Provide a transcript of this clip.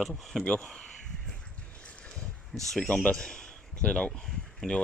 Here we go. Sweetgum bed cleared out. When you're